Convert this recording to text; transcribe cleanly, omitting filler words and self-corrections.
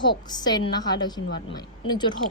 เซนนะคะ เดี๋ยวคินวัดใหม่ 1.6